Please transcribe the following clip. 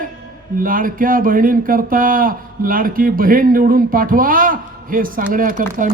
लाडक्या बहिणींकरता लाडकी बहीण निवडून पाठवा हे सांगण्याकरता.